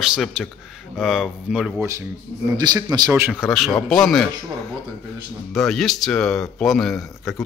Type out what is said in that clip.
Септик в 0,8. Ну, действительно, все очень хорошо. Нет, а планы? Хорошо, работаем, конечно. Да, есть планы.